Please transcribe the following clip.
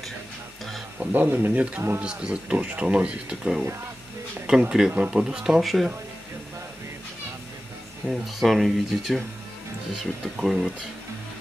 По данной монетке можно сказать то, что она здесь такая вот конкретно подуставшая. Вот, сами видите, здесь вот такой вот.